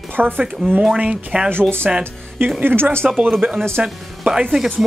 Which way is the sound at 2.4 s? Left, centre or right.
Right.